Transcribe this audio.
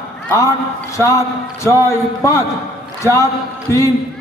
8 7 6 5 4 3।